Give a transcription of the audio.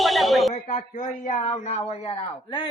ભાઈ કાક કયો યાર, આવ ના હોય યાર, આવ. લે.